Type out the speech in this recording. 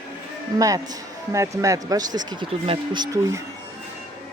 Мед, мед, мед. Бачите, скільки тут мед коштує?